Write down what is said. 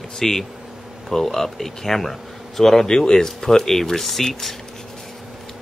You can see, pull up a camera. So what I'll do is put a receipt.